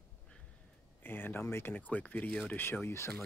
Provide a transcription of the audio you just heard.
And I'm making a quick video to show you some of